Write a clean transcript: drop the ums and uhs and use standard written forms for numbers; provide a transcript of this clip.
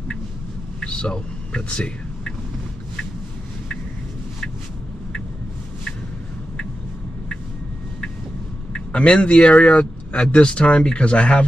So let's see. I'm in the area at this time because I have